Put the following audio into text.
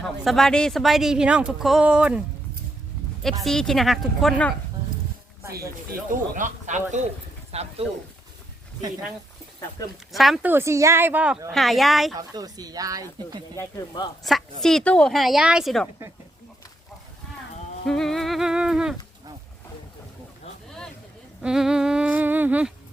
สบายดีสบายดีพี่น้องทุกคน FC ที่น่าฮักทุกคนเนาะ สี่ตู้เนาะสามตู้สามตู้ สี่ทั้งสับขึ้น สามตู้สี่ยายบ่หายาย สามตู้สี่ยาย ตู้ยายขึ้นบ่ สี่ตู้หายายสิดอกอืม